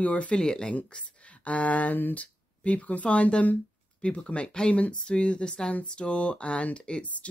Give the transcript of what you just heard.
Your affiliate links, and people can find them, people can make payments through the Stan Store, and it's